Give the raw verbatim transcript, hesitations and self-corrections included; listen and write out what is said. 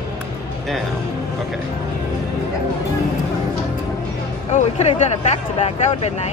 Now, okay. Oh, we could have done it back to back. That would have been nice.